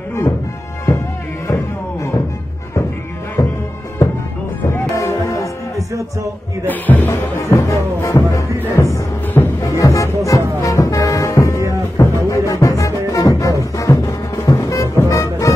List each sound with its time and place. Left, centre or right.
1.5 s music: left
3.4 s music: left
4.9 s music: left
6.7 s music: left